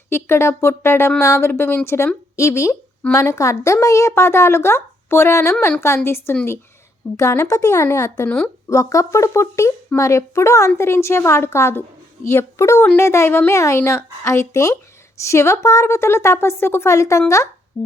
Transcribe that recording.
ఇక్కడ పుట్టడం, ఆవిర్భవించడం ఇవి మనకు అర్థమయ్యే పదాలుగా పురాణం మనకు అందిస్తుంది. గణపతి అనే అతను ఒకప్పుడు పుట్టి మరెప్పుడూ అంతరించేవాడు కాదు, ఎప్పుడూ ఉండే దైవమే ఆయన. అయితే శివపార్వతుల తపస్సుకు ఫలితంగా.